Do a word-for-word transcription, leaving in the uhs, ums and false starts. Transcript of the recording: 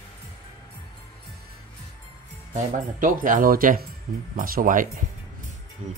Đây bác là chốt thì alo cho em. Mã số bảy. Ừ.